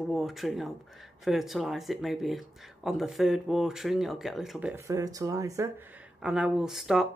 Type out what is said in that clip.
Watering, I'll fertilise it. Maybe on the third watering, I'll get a little bit of fertiliser, and I will stop.